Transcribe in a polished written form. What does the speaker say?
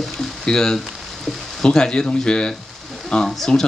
这个涂凯杰同学啊，俗称。